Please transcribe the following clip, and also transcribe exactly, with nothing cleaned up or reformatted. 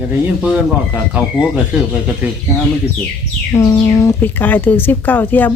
ก็ได้ยินเพิ่นบอกก็เข้าหูก็ซื้อไปก็ถึกนะมันสิถึก อืมปีกายถึงสิบเก้าเที่ย